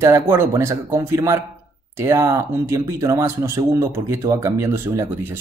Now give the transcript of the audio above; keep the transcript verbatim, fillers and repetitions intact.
Estás de acuerdo, pones a confirmar, te da un tiempito nomás, unos segundos, porque esto va cambiando según la cotización.